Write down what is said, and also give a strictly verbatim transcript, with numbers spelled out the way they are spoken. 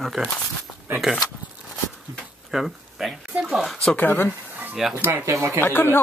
Okay. Okay. Kevin? Bang. Simple. So Kevin? Yeah. What's the matter, Kevin? Why can't I couldn't help.